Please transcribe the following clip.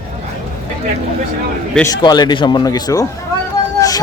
বেশ কোয়ালিটি সম্পন্ন কিছু।